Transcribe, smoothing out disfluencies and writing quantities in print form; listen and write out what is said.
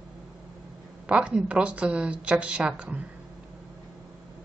Пахнет просто чак-чаком.